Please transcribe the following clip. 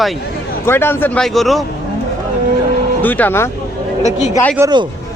ভাই কয়টা আনছেন ভাই গরু? দুইটা না? এটা কি গাই গরু?